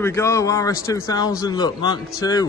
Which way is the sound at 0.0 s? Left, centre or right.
Centre.